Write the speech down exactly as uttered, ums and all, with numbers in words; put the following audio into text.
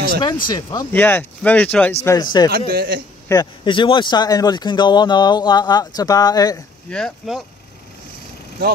Expensive, aren't they? Yeah, very too expensive. And dirty. Yeah. Is there a website anybody can go on or like that about it? Yeah, look.